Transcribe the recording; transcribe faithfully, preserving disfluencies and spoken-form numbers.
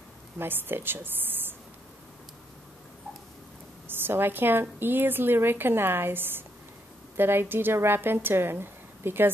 my stitches. So I can easily recognize that I did a wrap and turn because